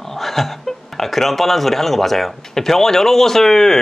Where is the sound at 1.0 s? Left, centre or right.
Centre.